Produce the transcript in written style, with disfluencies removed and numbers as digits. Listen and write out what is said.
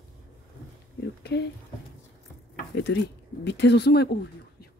이렇게 애들이 밑에서 숨어있고.